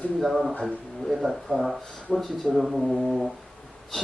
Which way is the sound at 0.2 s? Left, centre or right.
Centre.